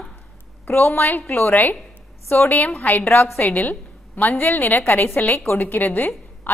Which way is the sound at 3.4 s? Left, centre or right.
Left.